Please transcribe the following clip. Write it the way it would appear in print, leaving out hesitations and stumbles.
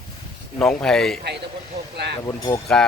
หนองไผ่ ไผ่ตำบลโพกลาง ตำบลโพกลาง